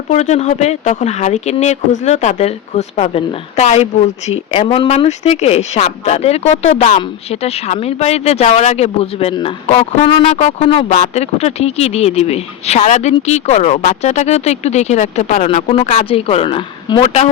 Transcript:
প্রয়োজন হবে তখন হারিকেন নিয়ে খুঁজলেও তাদের খোঁজ পাবেন না। তাই বলছি, এমন মানুষ থেকে সাবধান। তাদের কত দাম সেটা স্বামীর বাড়িতে যাওয়ার আগে বুঝবেন না। কখনো না কখনো বাতের খোঁটা ঠিকই দিয়ে দিবে। সারাদিন কি করো, বাচ্চাটাকেও তো একটু দেখে রাখতে পারো না, কোনো কাজই করো না, মোটা।